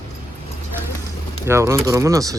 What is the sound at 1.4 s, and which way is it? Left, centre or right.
Speech, centre.